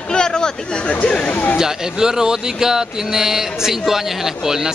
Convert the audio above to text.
Club de Robótica. Ya, el Club de Robótica tiene 5 años en la ESPOL.